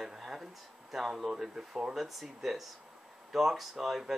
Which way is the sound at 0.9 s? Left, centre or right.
Centre.